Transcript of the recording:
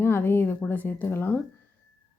அதையும் இதை கூட சேர்த்துக்கலாம்.